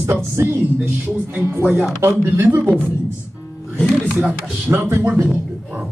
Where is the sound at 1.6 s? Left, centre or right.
Right.